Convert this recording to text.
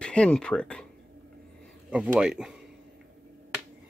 pinprick of light.